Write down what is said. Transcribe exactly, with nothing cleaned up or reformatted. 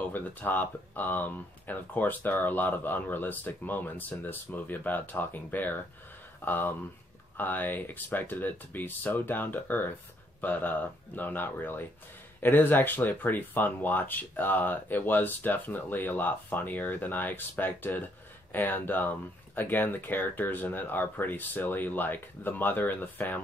Over the top, um, and of course there are a lot of unrealistic moments in this movie about a talking bear. Um, I expected it to be so down to earth, but uh, no, not really. It is actually a pretty fun watch. Uh, it was definitely a lot funnier than I expected, and um, again, the characters in it are pretty silly, like the mother in the family.